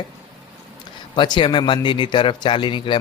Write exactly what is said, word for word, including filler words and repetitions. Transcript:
પછી અમે મંદિરની તરફ ચાલી નીકળ્યા.